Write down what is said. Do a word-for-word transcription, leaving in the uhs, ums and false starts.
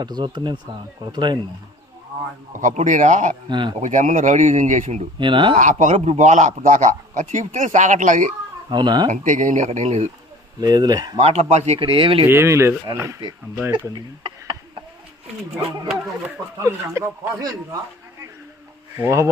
అటు చూస్తే నేను కొడతడైంది. ఒకప్పుడు ఈయన ఒక జన్మలో రౌడీజం చేసిండు. నేనా? ఆ పొగరు ఇప్పుడు పోవాలా, అప్పుడు దాకా అది చీపితే సాగట్లేదు. అవునా? అంతే, ఏం లేదు, అక్కడ ఏం లేదు. లేదులే. మాటల భాష ఇక్కడ ఏమీ లేదు. ఏమీ లేదు. అంతే. అర్థమైపోయింది. ఊహ.